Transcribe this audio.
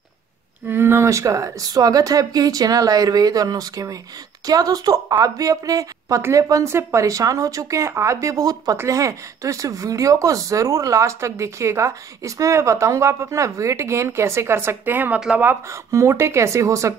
नमस्कार, स्वागत है आपके ही चैनल आयुर्वेद और नुस्खे में। क्या दोस्तों आप भी अपने पतलेपन से परेशान हो चुके हैं? आप भी बहुत पतले हैं तो इस वीडियो को ज़रूर लास्ट तक देखिएगा। इसमें मैं बताऊंगा आप अपना वेट गेन कैसे कर सकते हैं, मतलब आप मोटे कैसे हो सकते।